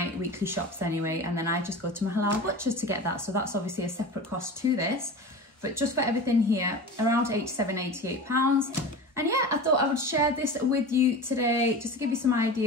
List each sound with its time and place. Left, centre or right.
0.4 s speech: centre